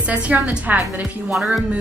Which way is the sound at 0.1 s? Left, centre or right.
Right.